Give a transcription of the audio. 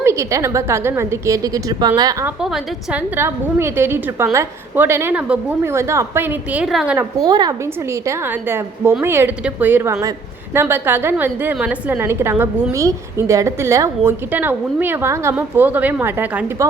பூமி கிட்ட நம்ம ககன் வந்து கேட்டுக்கிட்டு இருப்பாங்க. அப்போ வந்து சந்திரா பூமியை தேடிட்டு இருப்பாங்க. உடனே நம்ம பூமி வந்து அப்பா என்னை தேடுறாங்க, நான் போகிறேன் அப்படின்னு சொல்லிட்டு அந்த பொம்மையை எடுத்துகிட்டு போயிடுவாங்க. நம்ம ககன் வந்து மனசில் நினைக்கிறாங்க, பூமி இந்த இடத்துல உன்கிட்ட நான் உண்மையை வாங்காமல் போகவே மாட்டேன், கண்டிப்பாக.